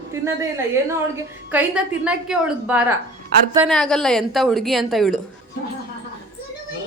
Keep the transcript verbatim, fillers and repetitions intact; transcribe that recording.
ತಿನ್ನೋದೇ ಇಲ್ಲ. ಏನೋ ಅವಳಿಗೆ ಕೈಯಿಂದ ತಿನ್ನಕ್ಕೆ ಅವಳಿಗೆ ಭಾರ. ಅರ್ಥನೇ ಆಗಲ್ಲ ಎಂಥ ಹುಡುಗಿ ಅಂತ ಇವಳು.